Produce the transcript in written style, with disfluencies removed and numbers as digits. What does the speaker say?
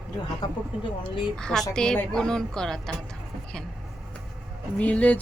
কাপড় কিন্তু অনলি হাতে বুনন করা তাঁত। দেখেন। মিলে।